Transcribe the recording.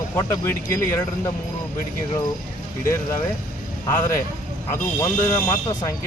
ಕೊಟ್ಟ ಬೇಡಿಕೆಯಲ್ಲಿ 2ರಿಂದ 3 ಬೇಡಿಕೆಗಳು ಈಡೇರಿದಾವೆ. ಆದರೆ ಅದು ಒಂದರ ಮಾತ್ರ.